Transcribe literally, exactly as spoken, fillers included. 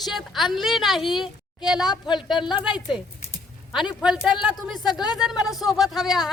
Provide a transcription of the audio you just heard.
शेत आणली नाही केला फलटणला जायचंय आणि फलटणला तुम्ही सगळेजण मला सोबत हवे आहात.